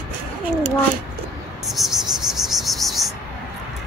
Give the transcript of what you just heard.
Oh, wow.